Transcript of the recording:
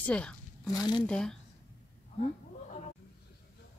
있어요. 많은데. 응?